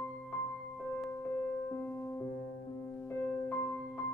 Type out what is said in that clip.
(no speech)